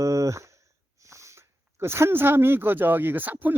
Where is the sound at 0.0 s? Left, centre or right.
Right.